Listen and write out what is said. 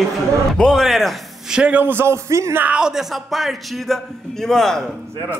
Enfim. Bom, galera, chegamos ao final dessa partida. E, mano, 0 a